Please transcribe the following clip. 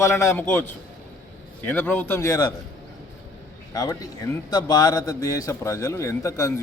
కావాలన్నా అమ్ముకోవచ్చు, కేంద్ర ప్రభుత్వం చేయరాదు. కాబట్టి ఎంత భారతదేశ ప్రజలు ఎంత కన్జ్యూమ్.